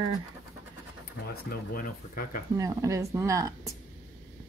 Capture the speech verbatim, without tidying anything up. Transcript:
Well, that's no bueno for caca. No, it is not.